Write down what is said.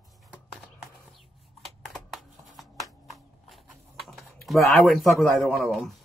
But I wouldn't fuck with either one of them.